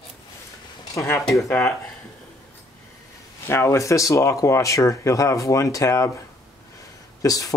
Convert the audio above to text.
I'm happy with that. Now with this Lockwasher, you'll have one tab, this